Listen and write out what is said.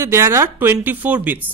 There are 24 bits.